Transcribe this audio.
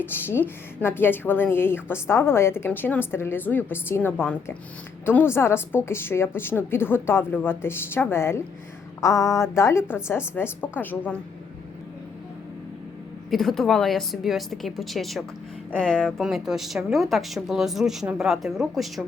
Печі. На 5 хвилин я їх поставила, я таким чином стерилізую постійно банки. Тому зараз поки що я почну підготавлювати щавель, а далі процес весь покажу вам. Підготувала я собі ось такий пучечок помитого щавлю, так, щоб було зручно брати в руку, щоб